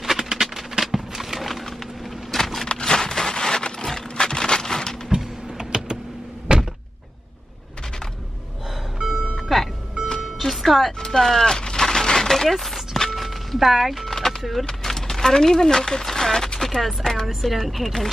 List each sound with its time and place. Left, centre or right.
0.0 s a sound: centre
5.2 s typing: centre
6.5 s door: right
9.4 s music: centre
11.0 s a sound: centre
13.1 s music: centre
14.4 s speech: centre
14.7 s speech: centre
16.5 s chopping: centre
17.4 s speech: centre